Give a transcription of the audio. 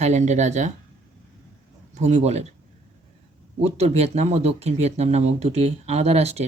থাইল্যান্ডের রাজা ভূমিবলের। উত্তর ভিয়েতনাম ও দক্ষিণ ভিয়েতনাম নামক দুটি আলাদা রাষ্ট্রের।